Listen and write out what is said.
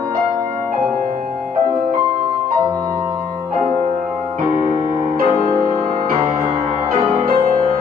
(no speech)